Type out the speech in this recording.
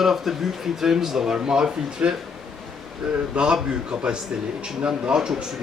Tarafta büyük filtremiz de var. Mavi filtre daha büyük kapasiteli, içinden daha çok su.